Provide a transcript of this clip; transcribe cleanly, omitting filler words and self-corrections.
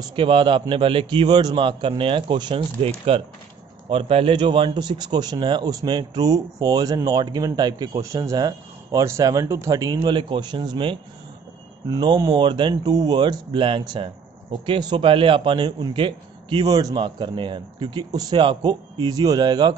उसके बाद आपने पहले कीवर्ड्स मार्क करने हैं क्वेश्चंस देखकर, और पहले जो 1 to 6 question है उसमें true, false and not given type के क्वेश्चंस हैं, और 7 to 13 वाले क्वेश्चंस में no more than 2 words blanks हैं। ओके, सो पहले आपने उनके कीवर्ड्स मार्क करने हैं क्योंकि उससे आपको ईजी हो जाएगा।